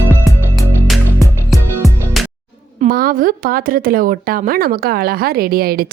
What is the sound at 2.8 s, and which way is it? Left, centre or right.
Speech, right.